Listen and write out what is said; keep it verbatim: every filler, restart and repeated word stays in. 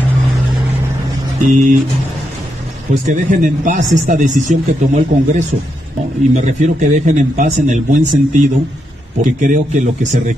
Y pues que dejen en paz esta decisión que tomó el Congreso, ¿no? Y me refiero que dejen en paz en el buen sentido, porque creo que lo que se requiere